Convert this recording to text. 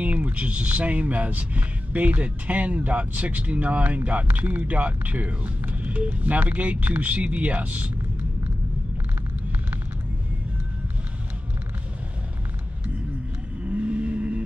Which is the same as beta 10.69.2.2. Navigate to CVS.